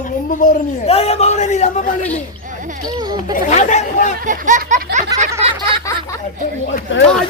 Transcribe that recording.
ரொம்ப போற நீ. ஏய் மகனே, நீ ரொம்ப பண்ண நீ.